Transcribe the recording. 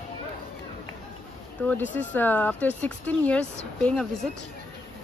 So this is after 16 years paying a visit.